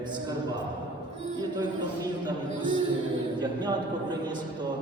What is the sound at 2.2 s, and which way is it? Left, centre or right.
A man's voice, centre.